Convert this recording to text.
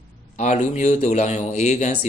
အာလူးမျိုးသိုလှောင်ရုံ အအေးခန်းစီ